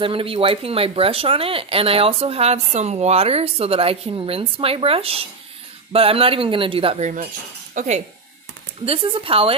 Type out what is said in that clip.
I'm going to be wiping my brush on it, and I also have some water so that I can rinse my brush, but I'm not even going to do that very much. Okay, this is a palette.